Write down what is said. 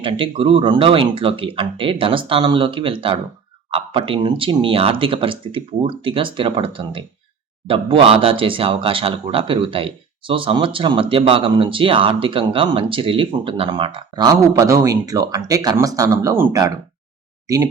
ఏంటంటే గురువు రెండవ ఇంట్లోకి అంటే ధనస్థానంలోకి వెళ్తాడు. అప్పటి నుంచి మీ ఆర్థిక పరిస్థితి పూర్తిగా స్థిరపడుతుంది. డబ్బు ఆదా చేసే అవకాశాలు కూడా పెరుగుతాయి. సో సంవత్సరం మధ్య భాగం నుంచి ఆర్థికంగా మంచి రిలీఫ్ ఉంటుందన్నమాట. రాహు 10వ ఇంట్లో అంటే కర్మస్థానంలో ఉంటాడు. దీని